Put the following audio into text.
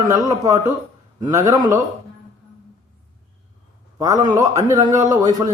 నెలల పాటు నగరంలో పాలనలో అన్ని రంగాల్లో వైఫల్యం.